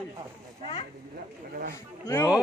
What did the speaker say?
โอ้